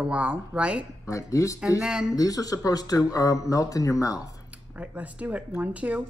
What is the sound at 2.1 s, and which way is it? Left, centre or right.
Speech, left.